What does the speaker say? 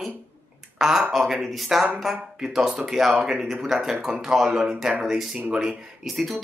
A organi di stampa piuttosto che a organi deputati al controllo all'interno dei singoli istituti.